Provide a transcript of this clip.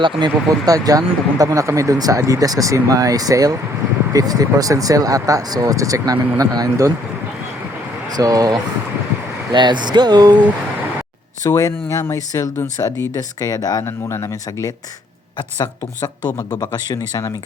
Wala kami pupunta dyan. Pupunta muna kami dun sa Adidas kasi may sale. 50% sale ata. So, check namin muna ngayon dun. So, let's go! So, when nga may sale dun sa Adidas kaya daanan muna namin saglit. At saktong-sakto magbabakasyon isa namin.